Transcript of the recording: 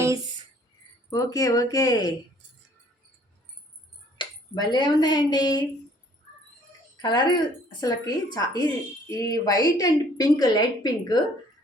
Okay okay, భలే ఉన్నాయండి colour అసలుకి. ఈ white and pink, light pink.